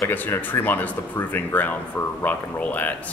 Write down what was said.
I guess, you know, Tremont is the proving ground for rock and roll acts.